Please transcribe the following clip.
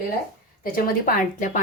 आहे. त्याच्यामध्ये.